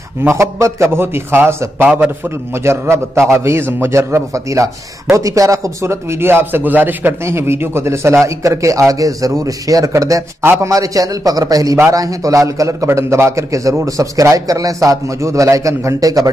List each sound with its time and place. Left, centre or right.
0.2 s speech: right
10.4 s a man's voice: right
10.7 s a man's voice: right